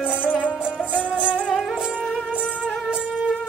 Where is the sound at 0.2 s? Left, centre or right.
Left.